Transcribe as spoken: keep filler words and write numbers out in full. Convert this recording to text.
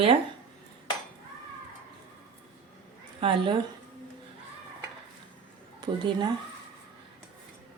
आलं, पुदिना.